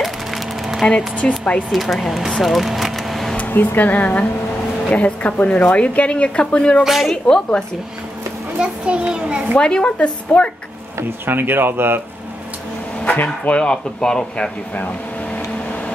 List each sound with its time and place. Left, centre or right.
0.0 s a sound: centre
0.8 s speech: centre
1.7 s speech: centre
2.4 s a sound: centre
3.3 s speech: left
6.8 s speech: centre
7.2 s speech: centre
8.5 s a child's voice: centre
9.6 s speech: centre
11.2 s speech: right
13.0 s speech: left
14.8 s air conditioning: left